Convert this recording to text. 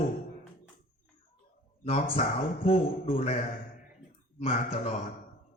น้องสาวผู้ดูแล มาตลอด